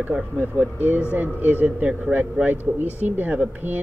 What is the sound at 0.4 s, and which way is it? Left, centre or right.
Speech, left.